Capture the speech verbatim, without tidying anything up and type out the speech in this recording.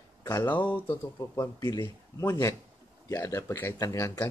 Kalau tuan-tuan puan-puan pilih monyet, dia ada berkaitan dengan